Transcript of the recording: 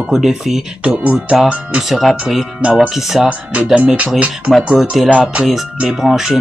Koko défi, tôt ou tard, ou sera pri, na oir kisa lé dan mépri. Moin koté la priz, lé branshé.